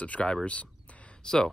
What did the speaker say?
Subscribers. So,